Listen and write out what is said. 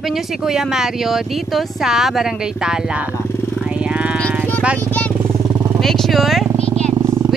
Hanapin niyo si Kuya Mario dito sa Barangay Tala. Ayan. Make sure. Weekends.